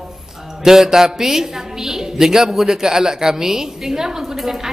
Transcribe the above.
Tetapi dengan menggunakan alat kami, Dengan menggunakan.